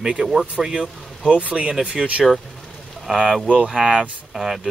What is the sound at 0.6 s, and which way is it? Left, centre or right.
Speech, right.